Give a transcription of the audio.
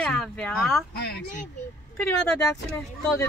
Avea perioada de acțiune tot de